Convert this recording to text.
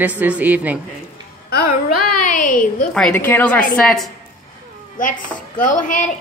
This evening. All right. All right, the candles are set. Let's go ahead.